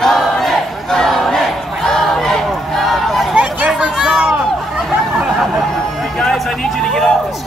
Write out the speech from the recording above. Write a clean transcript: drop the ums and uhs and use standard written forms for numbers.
Thank you so much. Hey guys, I need you to get off the